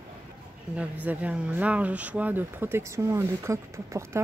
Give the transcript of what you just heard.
Là, vous avez un large choix de protection de coque pour portable.